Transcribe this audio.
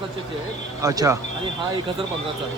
आहे. आणि हा 1015चा आहे.